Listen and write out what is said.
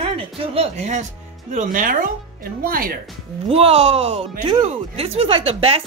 Turn it too. Look, it has a little narrow and wider. Whoa, dude, this was like the best.